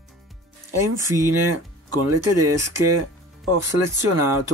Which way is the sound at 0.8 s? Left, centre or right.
Right.